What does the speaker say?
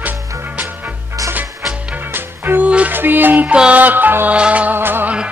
Ku pintakan.